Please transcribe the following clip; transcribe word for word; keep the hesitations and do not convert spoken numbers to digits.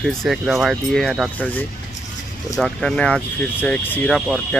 फिर से एक दवाई दिए हैं डॉक्टर जी। तो डॉक्टर ने आज फिर से एक सिरप और।